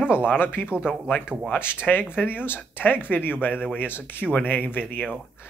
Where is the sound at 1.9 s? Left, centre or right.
Left.